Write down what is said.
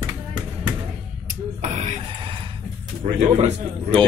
Добре.